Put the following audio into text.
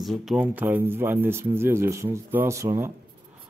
Doğum tarihinizi ve anne isminizi yazıyorsunuz. Daha sonra